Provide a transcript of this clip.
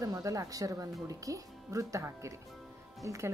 ಮೊದಲ ಅಕ್ಷರವನ್ನು ಹುಡುಕಿ ವೃತ್ತ ಹಾಕಿರಿ. ಇಲ್ಲಿ.